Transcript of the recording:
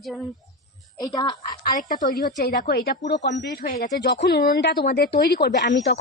এইটা আরেকটা তৈরি হচ্ছে, এই দেখো এটা পুরো কমপ্লিট হয়ে গেছে। যখন উনুনটা তোমাদের তৈরি করবে আমি তখন।